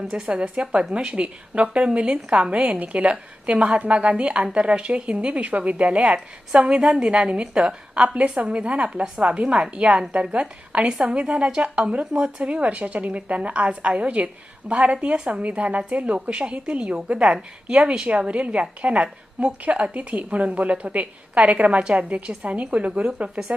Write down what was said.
चे सदस्य पद्मश्री डॉक्टर मिलिंद कांबळे यांनी केलं. ते महात्मा गांधी आंतरराष्ट्रीय हिंदी विश्वविद्यालयात संविधान दिनानिमित्त आपले संविधान आपला स्वाभिमान या अंतर्गत आणि संविधानाच्या अमृत महोत्सवी वर्षाच्या निमित्तानं आज आयोजित भारतीय संविधानाचे लोकशाहीतील योगदान या विषयावरील व्याख्यानात मुख्य अतिथी म्हणून बोलत होते. कार्यक्रमाच्या अध्यक्षस्थानी कुलगुरू प्रोफेसर.